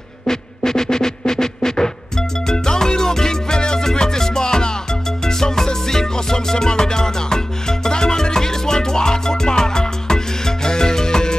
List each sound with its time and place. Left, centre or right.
0.3 s music: centre